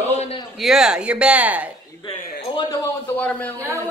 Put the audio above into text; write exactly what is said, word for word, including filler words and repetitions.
Yeah, you're bad. You bad. I want the one with the watermelon.